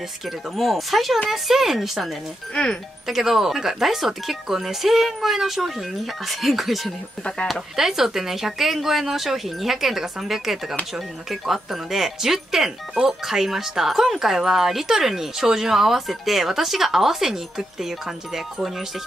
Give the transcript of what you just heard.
ですけれども、最初はね、1000円にしたんだよね。うん。だけど、なんかダイソーって結構ね、1000円超えの商品に、あ、1000円超えじゃねえよ。バカ野郎。ダイソーってね、100円超えの商品、200円とか300円とかの商品が結構あったので、10点を買いました。今回はリトルに照準を合わせて、私が合わせに行くっていう感じで購入してき